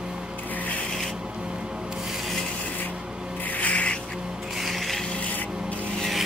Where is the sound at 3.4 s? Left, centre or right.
Left.